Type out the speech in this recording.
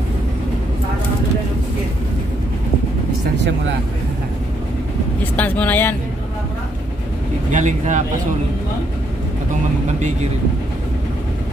Distansya mo na. Distance mo na yan. Galing sa Pasol. Patong Mambigi rin.